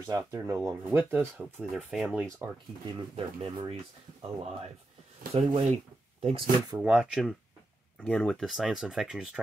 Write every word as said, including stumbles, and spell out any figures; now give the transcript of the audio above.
Out there no longer with us. Hopefully their families are keeping their memories alive. So anyway, thanks again for watching. Again, with the sinus infection, just trying